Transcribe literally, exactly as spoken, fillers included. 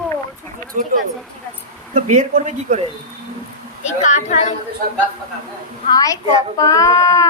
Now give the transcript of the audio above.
ছোট, ঠিক আছে, ঠিক আছে। তো বের করবে কি করে? এই কাঁঠাল, হায় কপাল।